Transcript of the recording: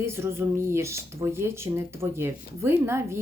Зрозумієш, твоє чи не твоє. Ви на